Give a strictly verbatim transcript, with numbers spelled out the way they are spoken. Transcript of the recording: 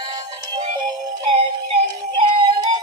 Twinkle, twinkle.